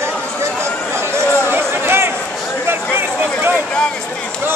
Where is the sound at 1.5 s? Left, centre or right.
Right.